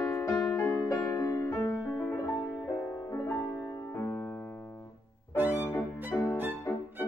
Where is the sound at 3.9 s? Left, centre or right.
Left.